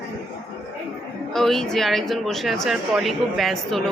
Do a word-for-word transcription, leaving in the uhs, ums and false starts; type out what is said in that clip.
ওই যে আরেকজন বসে আছে, আর পলি খুব ব্যস্ত।